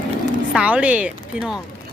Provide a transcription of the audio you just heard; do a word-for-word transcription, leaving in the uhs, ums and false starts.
สาวเหล่พี่น้อง